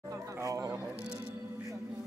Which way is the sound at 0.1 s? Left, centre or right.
Right.